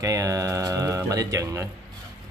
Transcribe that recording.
Cái máy chừng nữa.